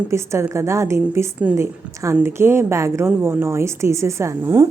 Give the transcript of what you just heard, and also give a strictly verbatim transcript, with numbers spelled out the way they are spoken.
వినిపిస్తుంది కదా, అది వినిపిస్తుంది. అందుకే బ్యాక్గ్రౌండ్ నాయిస్ తీసేసాను.